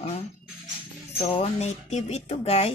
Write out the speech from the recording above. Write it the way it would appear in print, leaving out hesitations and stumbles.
Oh. So, native ito guys.